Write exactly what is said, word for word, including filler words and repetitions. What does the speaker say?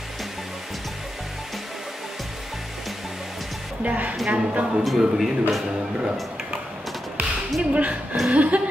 Udah ganteng. Aku juga begini udah berasa berat. Ini belum.